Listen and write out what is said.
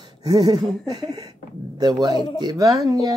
The white Ivania.